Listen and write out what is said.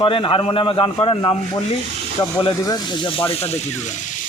করেন, হারমোনিয়ামে গান করেন, নাম বললেই সব বলে দিবেন, যে বাড়িটা দেখিয়ে দিবেন।